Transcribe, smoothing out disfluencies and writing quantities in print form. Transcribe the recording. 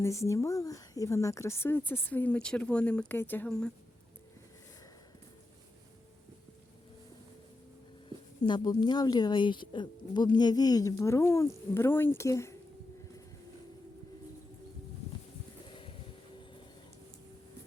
Не знімала, і вона красується своїми червоними кетягами. Набубнявлюють, бубнявіють броньки.